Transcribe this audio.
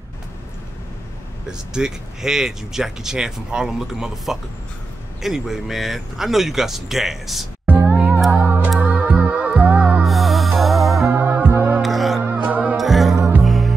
It's dick head, you Jackie Chan from Harlem looking motherfucker. Anyway, man, I know you got some gas. God damn.